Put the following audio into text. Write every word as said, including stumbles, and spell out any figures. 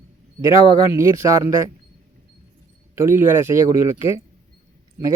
திராவகம் நீர் சார்ந்த தொழில் வேலை செய்யக்கூடியவர்களுக்கு மிக.